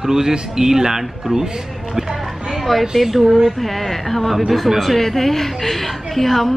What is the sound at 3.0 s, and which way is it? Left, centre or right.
A woman's voice, centre.